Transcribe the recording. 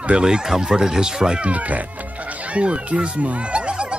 Billy comforted his frightened pet. Poor Gizmo.